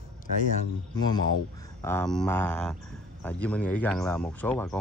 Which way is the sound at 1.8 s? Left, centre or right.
Centre.